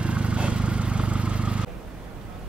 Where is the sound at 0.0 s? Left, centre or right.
Right.